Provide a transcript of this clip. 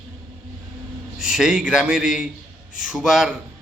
সেই গ্রামেরই সুবার।